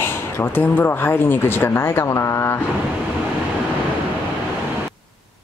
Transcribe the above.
露天風呂入りに行く時間ないかもな。